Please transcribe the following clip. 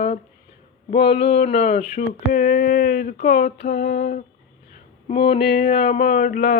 বলো না সুখের কথা, মনে আমার।